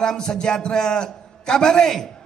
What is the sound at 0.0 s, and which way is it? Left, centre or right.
A man's voice, centre.